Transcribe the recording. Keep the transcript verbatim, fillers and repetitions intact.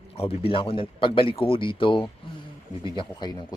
O, bibilang ko na. Pagbalik ko ho dito, Mm. bibigyan ko kayo ng.